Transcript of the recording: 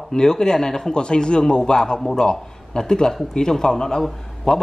Nếu cái đèn này nó không còn xanh dương, màu vàng hoặc màu đỏ là tức là không khí trong phòng nó đã quá bẩn.